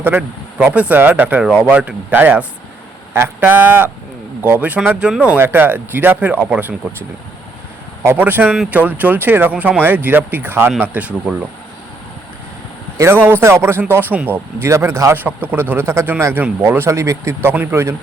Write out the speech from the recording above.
হাসপাতালের professor doctor Robert Dias একটা গবেষণার জন্য একটা জিরাফের অপারেশন করছিলেন। অপারেশন চলছে, এরকম সময়ে জিরাফটি ঘাড় নাড়তে শুরু করলো। এরকম অবস্থায় অপারেশন তো অসম্ভব। জিরাফের ঘাড় শক্ত করে ধরে থাকার জন্য একজন বলশালী ব্যক্তির তখনই প্রয়োজন।